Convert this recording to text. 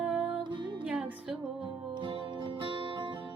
약속.